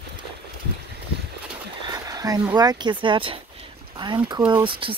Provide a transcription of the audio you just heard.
I'm lucky that I'm close to